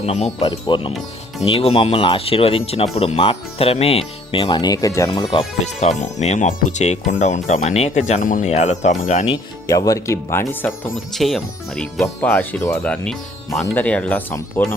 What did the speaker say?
పరిపూర్ణము. నీవు మమ్మల్ని ఆశీర్వదించినప్పుడు మాత్రమే మేము అనేక జన్మలకు అప్పిస్తాము. మేము అప్పు చేయకుండా ఉంటాము. అనేక జన్మలను ఏలతాము కానీ ఎవరికి బానిసత్వము చేయము. మరి ఈ గొప్ప ఆశీర్వాదాన్ని మా అందరి ఎడల సంపూర్ణ.